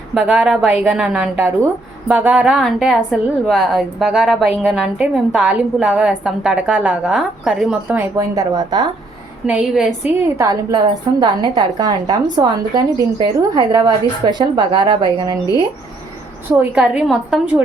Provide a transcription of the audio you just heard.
బగారా బైగన్ అని అంటారు. బగారా అంటే అసలు బగారా బైంగన్ అంటే మేము తాలింపు లాగా వేస్తాం, తడకా లాగా. కర్రీ మొత్తం అయిపోయిన తర్వాత నెయ్యి వేసి తాలింపులా వేస్తాం, దాన్నే తడకా అంటాం. సో అందుకని దీని పేరు హైదరాబాదీ స్పెషల్ బగారా బైగన్ అండి. సో ఈ కర్రీ మొత్తం.